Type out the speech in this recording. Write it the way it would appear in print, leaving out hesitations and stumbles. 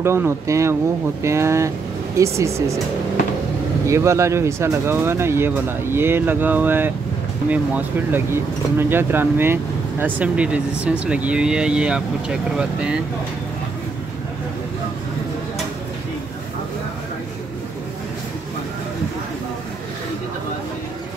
Down होते हैं वो होते हैं इस हिस्से से। ये वाला जो हिस्सा लगा हुआ है ना, ये वाला ये लगा हुआ है, में मॉसफेट लगी 4993 SMD resistance लगी हुई है। ये आपको चेक करवाते हैं।